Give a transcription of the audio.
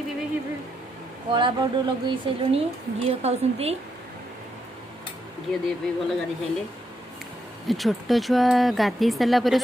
କଳା ପାଉଡର ଲଗେଇ ସାରିଲୁଣି, ଘିଅ ଖାଉଛନ୍ତି। ଘିଅ ଦିଏ ପାଇଁ ଭଲ ଗାଧେଇ ସାରିଲେ। ଛୋଟ ଛୁଆ ଗାଧେଇ ସାରିଲା ପରେ।